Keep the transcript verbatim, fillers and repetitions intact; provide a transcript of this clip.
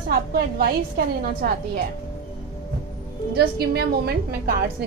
आपको एडवाइस क्या देना चाहती है। Just give me a moment, मैं कार्ड्स।